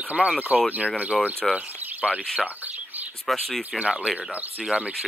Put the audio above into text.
Come out in the cold and you're going to go into body shock, especially if you're not layered up. So you got to make sure.